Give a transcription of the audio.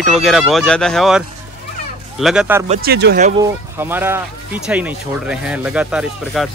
वगैरह बहुत ज़्यादा है और लगातार बच्चे जो है वो हमारा पीछा ही नहीं छोड़ रहे हैं, लगातार इस प्रकार।